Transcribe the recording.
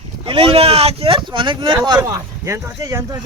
ইলিশ মাছ অনেক দিনের পর। জ্যান্ত আছে, জ্যান্ত আছে।